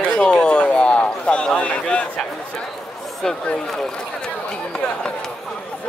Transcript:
错啦，干两个一起抢一抢，各各一分，第一名。